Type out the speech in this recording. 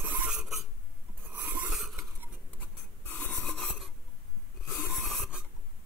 (no speech)